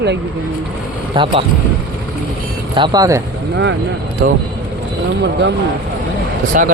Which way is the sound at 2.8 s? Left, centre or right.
Centre.